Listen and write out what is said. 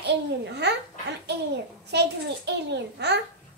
Alien, huh? I'm alien. Say to me, alien, huh?